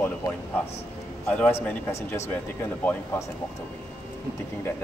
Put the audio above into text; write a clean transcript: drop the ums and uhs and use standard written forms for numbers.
For the boarding pass. Otherwise, many passengers would have taken the boarding pass and walked away, thinking that.